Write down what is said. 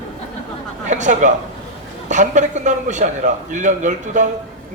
행사가 단번에 끝나는 것이 아니라 1년 12달.